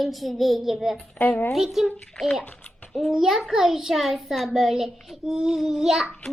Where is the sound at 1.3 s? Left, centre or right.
Left.